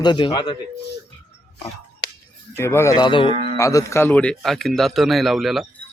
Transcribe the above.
आदत आहे. हे बघा दादा हो, आदत कालवडे, आणखीन दात नाही लावलेला.